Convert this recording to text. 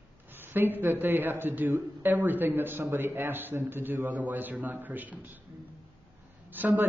think that they have to do everything that somebody asks them to do, otherwise they're not Christians. Somebody